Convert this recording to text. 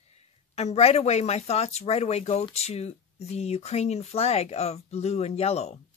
And right away, my thoughts right away go to the Ukrainian flag of blue and yellow.